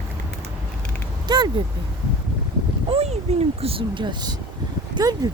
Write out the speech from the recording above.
Gel bebeğim. Oy benim kızım gelsin. Gel bebeğim.